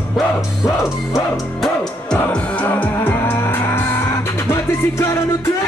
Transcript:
Oh, oh, oh, oh, oh. Mata esse cara no trap.